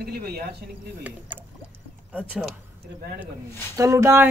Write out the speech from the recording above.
نکلی پئی ہے، ہر شے نکلی پئی ہے۔ اچھا۔ صرف بینڈ کرنی ہے۔ چلو۔